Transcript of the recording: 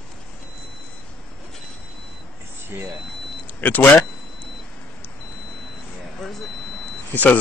It's here. It's where? Yeah. Where is it? He says.